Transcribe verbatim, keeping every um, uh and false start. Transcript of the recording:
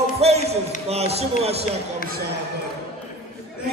Praises by Shema Mashiach.